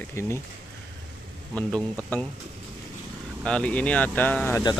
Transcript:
Gini mendung peteng. Kali ini ada hajatan.